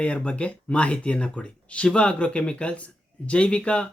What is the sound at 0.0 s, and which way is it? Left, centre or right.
Speech, left.